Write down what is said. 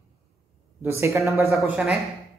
जो सेकंड नंबरचा क्वेश्चन आहे.